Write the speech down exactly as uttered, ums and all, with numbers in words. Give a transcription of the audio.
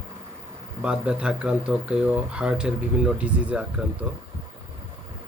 বাত ব্যথা আক্রান্ত, কেউ হার্টের বিভিন্ন ডিজিজে আক্রান্ত।